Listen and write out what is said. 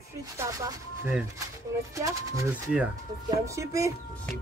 Streets hapa. Eh, Umesikia? Umesikia? Umesikia mshipi?